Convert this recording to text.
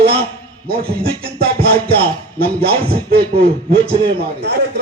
Mostly ಇದಕ್ಕಿಂತ ಭಾಗ್ಯ ನಮ್ಗೆ ಯಾವ ಸಿಗ್ಬೇಕು, ಯೋಚನೆ ಮಾಡಿ.